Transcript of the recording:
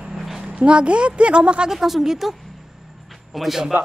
Ngagetin, Oma kaget langsung gitu. Oma jambak.